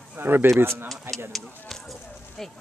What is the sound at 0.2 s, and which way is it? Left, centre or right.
Speech, right.